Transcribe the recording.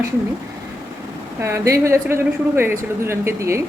আসেননি, দেরি হয়ে যাচ্ছিলো জন্য শুরু হয়ে গেছিলো দুজনকে দিয়েই।